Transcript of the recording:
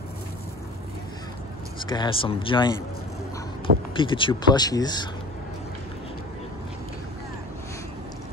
This guy has some giant Pikachu plushies.